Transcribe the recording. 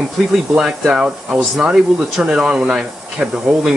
Completely blacked out. I was not able to turn it on when I kept holding